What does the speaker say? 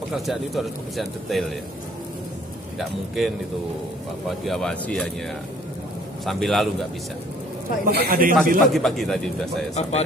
Pekerjaan itu harus pekerjaan detail ya. Tidak mungkin itu diawasi hanya sambil lalu, nggak bisa. Ada yang bilang Pagi-pagi tadi sudah saya sampaikan.